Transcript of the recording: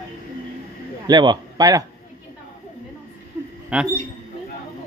แล้วบ่ไปแล้ว ฮะ